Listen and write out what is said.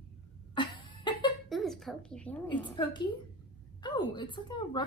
Ooh, it's pokey feeling. It's pokey? Oh, it's like a rough.